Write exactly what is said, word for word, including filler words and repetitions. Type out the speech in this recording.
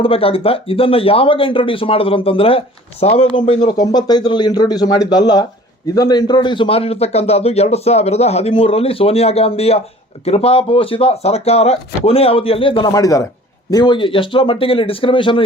ನೋಡಬೇಕಾಗುತ್ತೆ. ಇದನ್ನು ಯಾವಾಗ ಇಂಟ್ರೊಡ್ಯೂಸ್ ಮಾಡಿದ್ರು ಅಂತಂದರೆ ಸಾವಿರದ ಒಂಬೈನೂರ ತೊಂಬತ್ತೈದರಲ್ಲಿ ಇಂಟ್ರೊಡ್ಯೂಸ್ ಮಾಡಿದ್ದಲ್ಲ. ಇದನ್ನು ಇಂಟ್ರೊಡ್ಯೂಸ್ ಮಾಡಿರ್ತಕ್ಕಂಥದ್ದು ಎರಡು ಸಾವಿರದ ಹದಿಮೂರರಲ್ಲಿ ಸೋನಿಯಾ ಗಾಂಧಿಯ ಕೃಪಾಪೋಷಿತ ಸರ್ಕಾರ ಕೊನೆ ಅವಧಿಯಲ್ಲಿ ಇದನ್ನು ಮಾಡಿದ್ದಾರೆ. ನೀವು ಎಷ್ಟರ ಮಟ್ಟಿಗೆ ಡಿಸ್ಕ್ರಿಮಿನೇಷನ್.